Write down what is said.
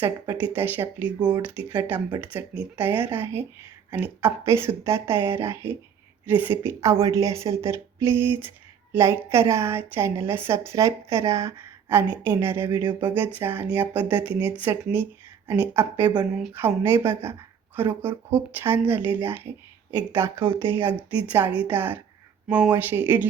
चटपटीत अशी आपली गोड तिखट आंबट चटणी तयार आहे आणि आप्पेसुद्धा तयार आहे. रेसिपी आवडली असेल तर प्लीज लाईक करा, चॅनलला सबस्क्राईब करा आणि येणाऱ्या व्हिडिओ बघत जा. आणि या पद्धतीने चटणी आणि आप्पे बनवून खाऊनही बघा, खरोखर खूप छान झालेले आहे. एक दाखवते, हे अगदी जाळीदार मऊ असे इडली.